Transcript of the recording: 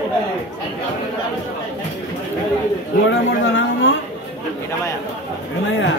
গোড়া মর্দা না মামা? এটা মায়া। এটা মায়া।